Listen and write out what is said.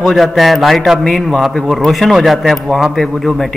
हो जाता है। Light up mean वहाँ पे वो रोशन हो जाता है, वहाँ पे वो जो।